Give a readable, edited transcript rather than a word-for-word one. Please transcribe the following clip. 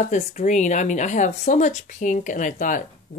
This green, I mean, I have so much pink, and I thought